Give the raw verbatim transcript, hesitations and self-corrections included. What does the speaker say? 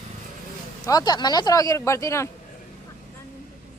Okay, ಮನೆ ಹತ್ರ ಹೋಗಿರ್, ಬರ್ತೀನಿ ನಾನು.